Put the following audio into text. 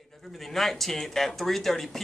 November the 19th at 3:30